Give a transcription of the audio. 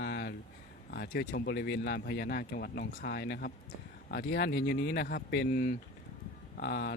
เที่ยวชมบริเวณลานพญานาคจังหวัดหนองคายนะครับ ที่ท่านเห็นอยู่นี้นะครับเป็น